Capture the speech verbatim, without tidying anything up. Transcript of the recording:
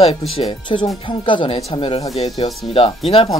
에프씨의 최종 평가전에 참여를 하게 되었습니다. 이날